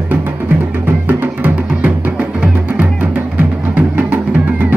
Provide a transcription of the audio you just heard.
(no speech)